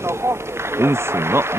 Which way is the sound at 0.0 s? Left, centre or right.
Right.